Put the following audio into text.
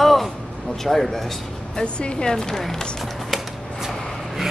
Oh. I'll try your best. I see handprints.